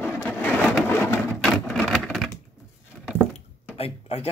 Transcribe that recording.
I